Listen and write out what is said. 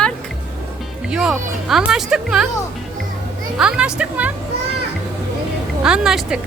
Yok. Anlaştık mı? Anlaştık mı? Anlaştık.